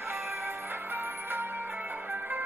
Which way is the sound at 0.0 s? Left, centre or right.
Right.